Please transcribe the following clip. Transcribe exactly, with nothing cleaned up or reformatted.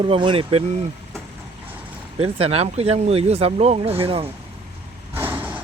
ว่ามื้อนี้เป็น เป็นสนามคือยังมืออยู่สำโรงเนาะพี่น้อง